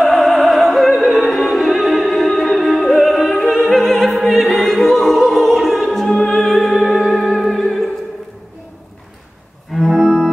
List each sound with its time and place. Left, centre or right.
0.0 s opera: centre
1.3 s music: centre
9.7 s organ: centre